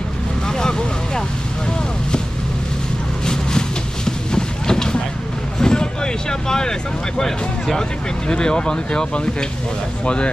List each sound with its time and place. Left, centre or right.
0.5 s vehicle: centre
3.3 s vehicle: centre
7.2 s speech: centre
8.3 s speech: left